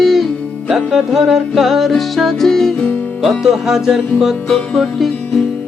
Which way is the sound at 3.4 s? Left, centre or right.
Centre.